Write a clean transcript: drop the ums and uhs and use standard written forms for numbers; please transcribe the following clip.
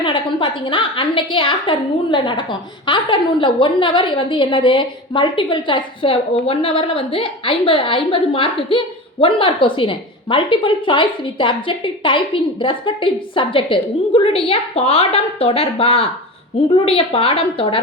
நடக்கும்னு பார்த்தீங்கன்னா அன்னைக்கே ஆஃப்டர் நூனில் நடக்கும். ஆஃப்டர் நூனில் 1 ஹவர் வந்து என்னது? Multiple choice. 1 ஹவரில் வந்து 50 மார்க்குக்கு 1 mark question, multiple choice with objective type in respective subject. உங்களுடைய பாடம் தொடர்பாக.